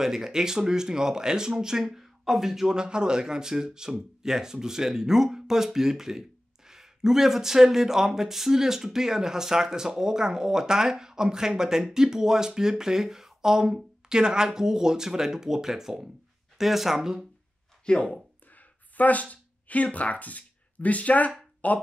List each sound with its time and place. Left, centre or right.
0.0 s speech: centre
17.8 s speech: left
18.9 s speech: left